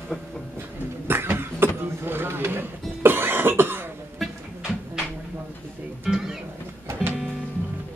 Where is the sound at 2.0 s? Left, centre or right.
Right.